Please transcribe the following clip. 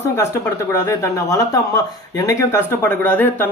கஷ்டப்படுத்தக்கூடாது, தன்னை வளர்த்த அம்மா என்னைக்கும் கஷ்டப்படக்கூடாது.